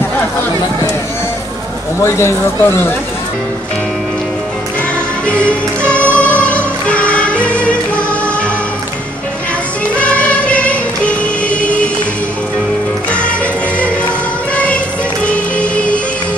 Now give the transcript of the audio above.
思い出に残る。